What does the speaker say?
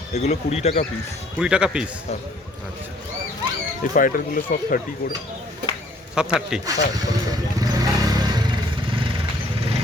এগুলো 20 টাকা পিস। 20 টাকা পিস। হ্যাঁ। আচ্ছা। এই ফাইটারগুলো সব 30 করে। সব 30? হ্যাঁ, সব 30।